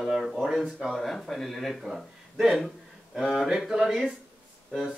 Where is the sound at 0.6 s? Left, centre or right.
Centre.